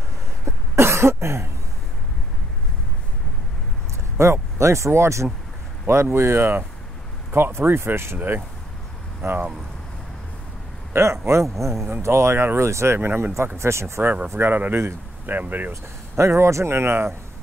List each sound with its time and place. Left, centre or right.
0.5 s cough: right
4.2 s speech: right
5.9 s speech: right
8.2 s speech: right
9.2 s speech: right
10.9 s speech: right
13.6 s speech: right
14.4 s speech: right
15.7 s speech: right